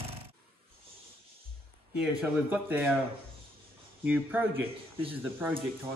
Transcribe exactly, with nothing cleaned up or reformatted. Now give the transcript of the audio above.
Yeah, so we've got our new project. This is the project.